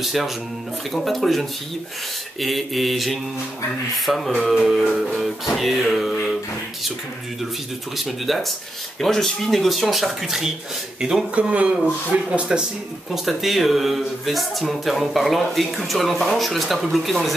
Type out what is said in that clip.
Serge, je ne fréquente pas trop les jeunes filles et j'ai une femme qui s'occupe de l'office de tourisme de Dax et moi je suis négociant en charcuterie et donc comme vous pouvez le constater vestimentairement parlant et culturellement parlant, je suis resté un peu bloqué dans les